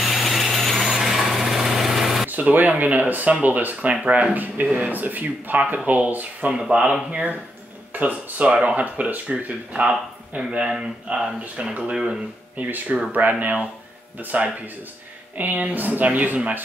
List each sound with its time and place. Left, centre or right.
0.0 s vehicle: centre
2.2 s a sound: right
2.8 s speech: right
3.9 s speech: right
6.5 s speech: centre
12.5 s speech: right